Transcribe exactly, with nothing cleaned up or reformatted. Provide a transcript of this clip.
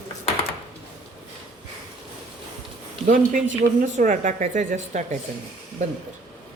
दोन पिंच भरून सोडा टाकायचा, जास्त टाकायचा नाही. बंद कर.